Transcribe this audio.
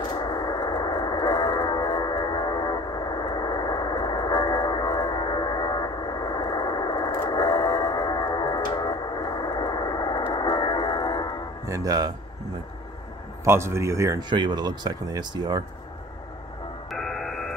And I'm going to pause the video here and show you what it looks like on the SDR.